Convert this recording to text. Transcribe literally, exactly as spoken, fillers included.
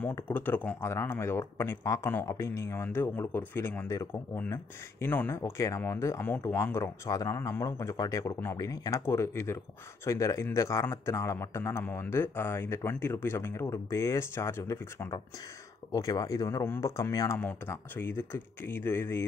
Amount கொடுத்துருக்கோம், அதனால் நம்ம இதை ஒர்க் பண்ணி பார்க்கணும் அப்படின்னு நீங்கள் வந்து உங்களுக்கு ஒரு ஃபீலிங் வந்து இருக்கும் ஒன்று. இன்னொன்று, ஓகே நம்ம வந்து அமௌண்ட் வாங்குகிறோம், ஸோ அதனால் நம்மளும் கொஞ்சம் குவாலிட்டியாக கொடுக்கணும் அப்படின்னு எனக்கு ஒரு இது இருக்கும். ஸோ இந்த இந்த காரணத்தினால மட்டும்தான் நம்ம வந்து இந்த டுவெண்ட்டி ருபீஸ் அப்படிங்கிற ஒரு பேஸ் சார்ஜ் வந்து ஃபிக்ஸ் பண்ணுறோம். ஓகேவா? இது வந்து ரொம்ப கம்மியான அமௌண்ட்டு தான். ஸோ இதுக்கு இது இது.